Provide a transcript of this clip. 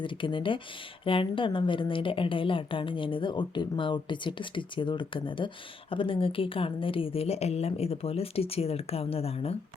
ചെയ്തിരിക്കുന്നതിന്റെ രണ്ടെണ്ണം വരുന്നതിന്റെ ഇടയിലായിട്ടാണ് ഞാനിത് ഒട്ടിച്ചിട്ട് സ്റ്റിച്ച് ചെയ്ത് കൊടുക്കുന്നത്. അപ്പോൾ നിങ്ങൾക്ക് ഈ കാണുന്ന രീതിയിൽ എല്ലാം ഇതുപോലെ സ്റ്റിച്ച് ചെയ്തെടുക്കാവുന്നതാണ്.